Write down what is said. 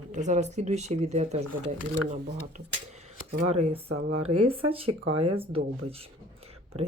Зараз слідуюче відео теж буде імена багато. Лариса. Лариса чекає здобич.